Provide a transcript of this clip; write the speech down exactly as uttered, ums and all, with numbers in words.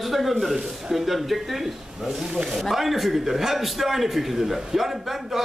Da göndereceğiz. Göndermeyecek değiliz. Aynı fikirler. Hepsi de aynı fikirdeler. Yani ben daha